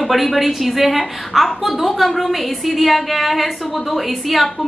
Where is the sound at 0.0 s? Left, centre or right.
Centre.